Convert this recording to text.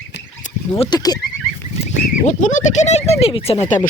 Ну, от таке. От воно таке навіть не дивиться на тебе.